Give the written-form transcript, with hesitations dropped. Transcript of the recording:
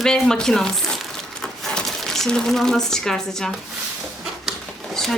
Ve makinamız. Şimdi bunu nasıl çıkartacağım? Şöyle.